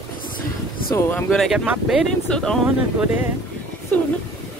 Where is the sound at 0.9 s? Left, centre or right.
Left.